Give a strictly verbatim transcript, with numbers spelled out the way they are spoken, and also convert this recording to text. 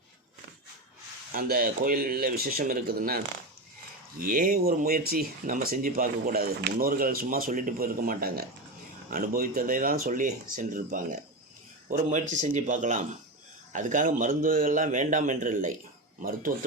அந்த கோயிலில் விசேஷம் இருக்குதுன்னா ஏன் ஒரு முயற்சி நம்ம செஞ்சு பார்க்கக்கூடாது? முன்னோர்கள் சும்மா சொல்லிட்டு போயிருக்க மாட்டாங்க, அனுபவித்ததை தான் சொல்லி சென்றிருப்பாங்க. ஒரு முயற்சி செஞ்சு பார்க்கலாம். அதுக்காக மருந்துகள்லாம் வேண்டாம் என்று இல்லை. மருத்துவ.